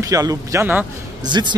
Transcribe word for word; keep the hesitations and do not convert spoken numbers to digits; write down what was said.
Ljubljana sitzen.